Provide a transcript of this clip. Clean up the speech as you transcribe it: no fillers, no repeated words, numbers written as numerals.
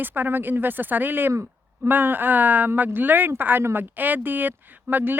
Para mag-invest sa sarili, mag-learn paano mag-edit, mag